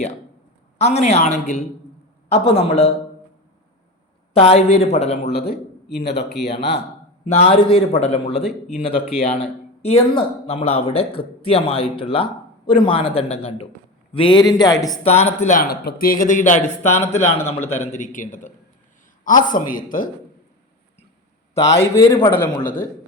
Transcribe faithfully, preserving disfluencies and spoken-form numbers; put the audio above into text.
അങ്ങനെയാണെങ്കിൽ അപ്പോൾ നമ്മൾ തായ്വേര് പടലമുള്ളത് ഇന്നതൊക്കെയാണ്, നാരുവേര് പടലമുള്ളത് ഇന്നതൊക്കെയാണ് എന്ന് നമ്മൾ അവിടെ കൃത്യമായിട്ടുള്ള ഒരു മാനദണ്ഡം കണ്ടു. വേരിന്റെ അടിസ്ഥാനത്തിലാണ്, പ്രത്യേകതയുടെ അടിസ്ഥാനത്തിലാണ് നമ്മൾ തരംതിരിക്കേണ്ടത്. ആ സമയത്ത് തായ്വേര് പടലമുള്ളത്.